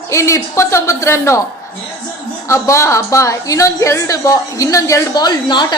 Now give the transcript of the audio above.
ಇನ್ನು 29 ರನ್ನು. ಅಬ್ಬಾ ಅಬ್ಬಾ, ಇನ್ನೊಂದ್ ಎರಡು ball not.